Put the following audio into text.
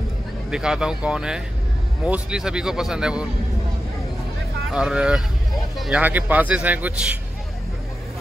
दिखाता हूँ कौन है, मोस्टली सभी को पसंद है वो। और यहाँ के पासेस हैं कुछ।